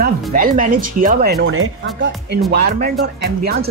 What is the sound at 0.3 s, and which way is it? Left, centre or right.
Speech, right.